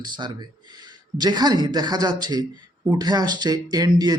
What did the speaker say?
Survey, যেখানে দেখা যাচ্ছে উঠে আসছে এনডিএ।